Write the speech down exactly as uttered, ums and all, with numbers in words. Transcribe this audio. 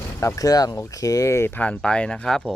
ดับเครื่องโอเคผ่านไปนะครับผม